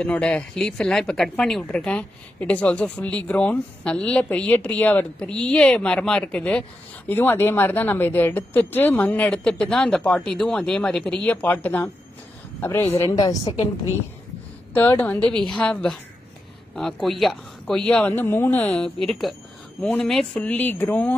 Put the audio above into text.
இதனோட லீஃப் எல்லாம் இப்போ கட் பண்ணி விட்ருக்கேன். It is also fully grown. நல்ல பெரிய ட்ரீயாக வருது, பெரிய மரமாக இருக்குது. இதுவும் அதே மாதிரி தான். நம்ம இதை எடுத்துட்டு மண் எடுத்துட்டு தான் இந்த பாட்டு. இதுவும் அதே மாதிரி பெரிய பாட்டு தான். அப்புறம் இது ரெண்டு second tree. Third வந்து we have கொய்யா. கொய்யா வந்து மூணு இருக்கு. மூணுமே ஃபுல்லி க்ரோன்.